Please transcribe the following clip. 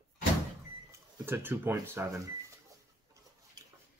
It's a 2.7.